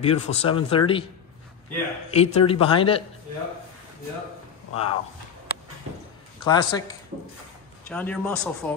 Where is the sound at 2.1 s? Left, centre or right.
Centre.